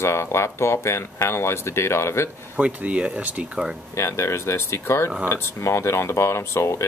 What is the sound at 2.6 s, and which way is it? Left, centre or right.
Speech, right.